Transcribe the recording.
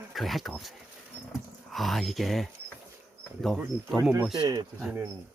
거의 할 거 없어요. 아, 이게 너무 멋있어. 때 드시는.